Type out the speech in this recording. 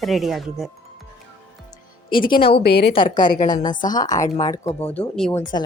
ರೆಡಿಯಾಗಿದೆ. ಇದಕ್ಕೆ ನಾವು ಬೇರೆ ತರಕಾರಿಗಳನ್ನು ಸಹ ಆ್ಯಡ್ ಮಾಡ್ಕೋಬೋದು. ನೀವು ಒಂದ್ಸಲ.